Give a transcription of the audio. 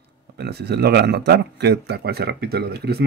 Apenas si se logra notar que tal cual se repite lo de Chris.